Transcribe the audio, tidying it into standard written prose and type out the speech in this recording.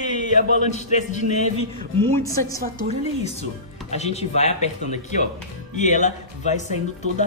A bola anti-estresse de neve, muito satisfatória, olha isso. A gente vai apertando aqui, ó, e ela vai saindo toda.